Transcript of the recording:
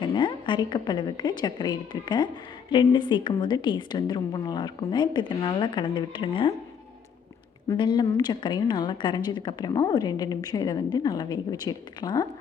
அரை கப் அளவுக்கு சர்க்கரை எடுத்திருக்கேன். ரெண்டு சேர்க்கும் போது டேஸ்ட் வந்து ரொம்ப நல்லாயிருக்குங்க. இப்போ இதை நல்லா கலந்து விட்டுருங்க. வெல்லமும் சர்க்கரையும் நல்லா கரைஞ்சதுக்கப்புறமா ஒரு 2 நிமிஷம் இதை வந்து நல்லா வேக வச்சு எடுத்துக்கலாம்.